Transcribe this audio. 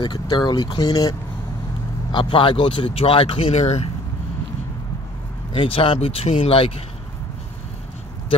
They could thoroughly clean it. I'll probably go to the dry cleaner anytime between like